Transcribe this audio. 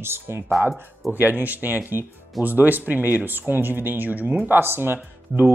Descontado, porque a gente tem aqui os dois primeiros com dividend yield muito acima do